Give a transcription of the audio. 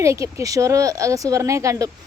അപ്പോഴേക്കും കിഷോർ സുവർണയെ കണ്ടു.